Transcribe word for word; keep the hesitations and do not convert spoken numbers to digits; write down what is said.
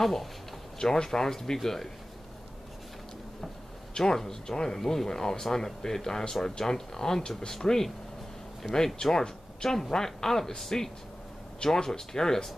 Trouble. George promised to be good. George was enjoying the movie when all of a sudden a big dinosaur jumped onto the screen. It made George jump right out of his seat. George was curious.